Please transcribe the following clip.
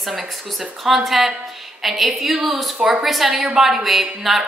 Some exclusive content. And if you lose 4% of your body weight, not